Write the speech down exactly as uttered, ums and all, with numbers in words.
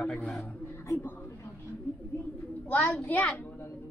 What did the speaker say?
Wag yan.